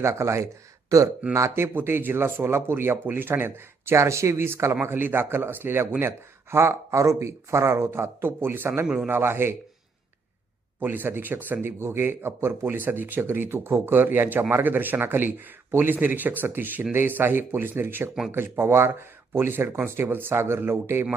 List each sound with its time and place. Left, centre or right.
0.0 s speech: right
0.9 s speech: right
1.3 s speech: right
10.8 s speech: right